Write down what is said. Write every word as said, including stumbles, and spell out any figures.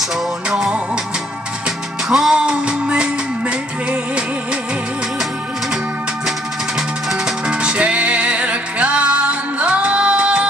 Sono come me, cercando.